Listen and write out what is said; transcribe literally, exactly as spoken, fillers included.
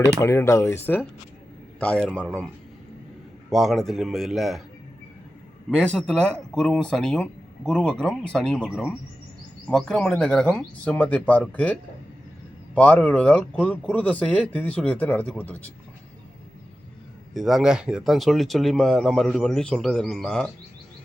பன்னிரெண்டாவது வயசு தாயார் மரணம். வாகனத்தில் நிம்மதி இல்லை. மேசத்தில் குருவும் சனியும், குரு வக்ரம் சனியும் வக்ரம். வக்ரமடைந்த கிரகம் சிம்மத்தை பார்க்கு பார்வையிடுவதால் குரு குரு தசையே திதி சூரியத்தை நடத்தி கொடுத்துருச்சு. இதுதாங்க. இதைத்தான் சொல்லி சொல்லி ம நான் மறுபடியும் மறுபடியும் சொல்கிறது என்னென்னா.